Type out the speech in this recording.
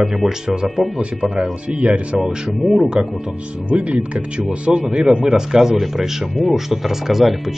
Мне больше всего запомнилась и понравилась. И я рисовал Ишимуру, как вот он выглядит, как чего создан. И мы рассказывали про Ишимуру, что-то рассказали,